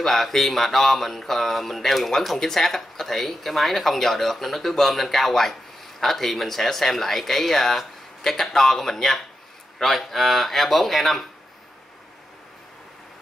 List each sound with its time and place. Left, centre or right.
0.0 s speech: centre